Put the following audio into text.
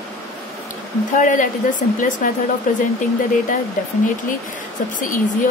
Third है that is the simplest method of presenting the data. Definitely सबसे easy.